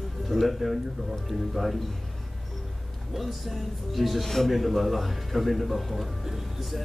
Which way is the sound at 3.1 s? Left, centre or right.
Centre.